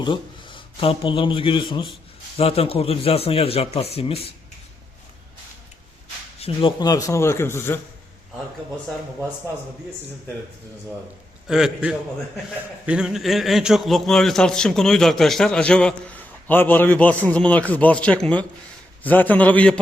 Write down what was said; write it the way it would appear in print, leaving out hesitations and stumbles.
Oldu. Tamponlarımızı görüyorsunuz. Zaten koridor hizasına geldi jant lastiğimiz. Şimdi Lokman abi, sana bırakıyorum sözü. Arka basar mı basmaz mı diye sizin tereddütünüz vardı. Evet. Hiç olmadı. Benim en çok Lokman abiyle tartıştığım konuydu arkadaşlar. Acaba abi arabayı bastığın zaman arkası basacak mı? Zaten arabayı